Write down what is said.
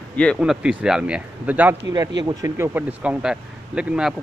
ये 29 रियाल में है। दजाज की वैरायटी है कुछ, इनके ऊपर डिस्काउंट है, लेकिन मैं आपको।